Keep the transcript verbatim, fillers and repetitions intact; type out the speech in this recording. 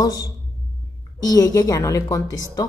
Y ella ya no le contestó.